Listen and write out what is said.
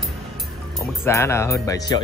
Có mức giá là hơn 7 triệu.